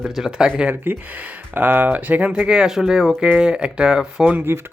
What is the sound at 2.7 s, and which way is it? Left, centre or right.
Speech, centre.